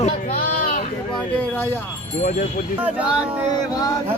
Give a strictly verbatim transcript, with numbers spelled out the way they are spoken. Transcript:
দু হাজার পঁচিশ।